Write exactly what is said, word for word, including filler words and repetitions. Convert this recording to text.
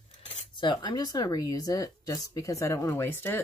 So I'm just gonna reuse it just because I don't wanna waste it.